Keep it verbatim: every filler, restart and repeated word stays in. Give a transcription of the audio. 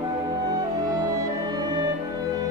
(no speech)